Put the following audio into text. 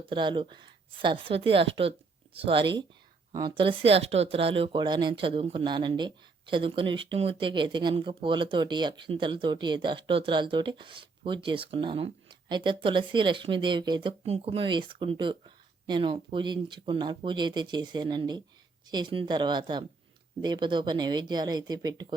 అష్టోత్తరాలు, సరస్వతి తులసి అష్టోత్తరాలు కూడా నేను చదువుకున్నానండి. చదువుకుని విష్ణుమూర్తికి అయితే కనుక పూలతోటి, అక్షింతలతోటి అయితే అష్టోత్తరాలతోటి పూజ చేసుకున్నాను. అయితే తులసి లక్ష్మీదేవికి అయితే కుంకుమ వేసుకుంటూ నేను పూజించుకున్నాను. పూజ అయితే చేశానండి. చేసిన తర్వాత దీపధూప నైవేద్యాలు అయితే పెట్టుకొని.